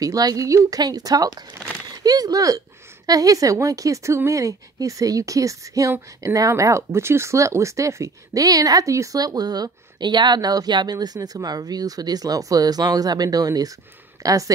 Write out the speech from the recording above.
Like, you can't talk. Look. And he said, one kiss too many. He said, you kissed him and now I'm out. But you slept with Steffy. Then after you slept with her, and y'all know if y'all been listening to my reviews for this long, for as long as I've been doing this, I